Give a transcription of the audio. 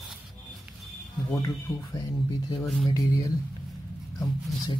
Waterproof and breathable material. Company.